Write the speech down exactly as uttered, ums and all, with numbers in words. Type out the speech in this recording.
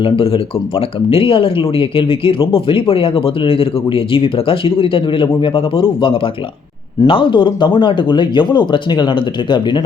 நண்பர்களுக்கும் வணக்கம். நெறியாளர்களுடைய கேள்விக்கு ரொம்ப வெளிப்படையாக பதில் எழுதியிருக்கக்கூடிய ஜிவி பிரகாஷ் இது குறித்த இந்த வீடியோல முழுமையாக பார்க்க போறோம். வாங்க பார்க்கலாம். நாள்தோறும் தமிழ்நாட்டுக்குள்ள எவ்வளவு பிரச்சனைகள் நடந்துட்டு இருக்கு அப்படின்னு.